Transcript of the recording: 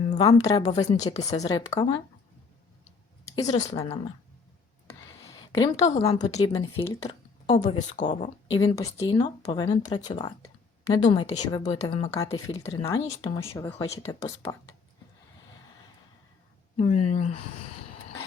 Вам треба визначитися з рибками і з рослинами. Крім того, вам потрібен фільтр обов'язково, і він постійно повинен працювати. Не думайте, що ви будете вимикати фільтри на ніч, тому що ви хочете поспати.